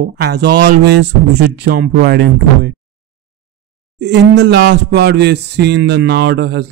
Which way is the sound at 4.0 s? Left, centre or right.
Right.